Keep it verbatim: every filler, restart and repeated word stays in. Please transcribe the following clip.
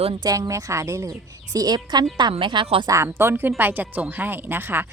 ต้นแจ้งแม่ค้าได้เลย ซี เอฟ ขั้นต่ำไหมคะ ขอ สาม ต้นขึ้นไปจัดส่งให้นะคะ